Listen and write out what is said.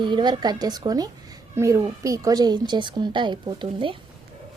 ఈడ వరకు కట్ చేసుకొని మీరు పీకో చేయించేసుకుంటే అయిపోతుంది.